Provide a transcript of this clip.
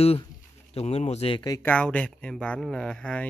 Trồng nguyên một rề cây cao đẹp, em bán là